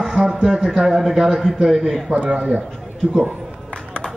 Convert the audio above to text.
Harta kekayaan negara kita ini kepada rakyat. Cukup.